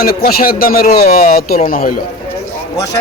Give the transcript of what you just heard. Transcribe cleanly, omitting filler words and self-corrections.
মানে কষায়ের দামেরও তুলনা হইলো।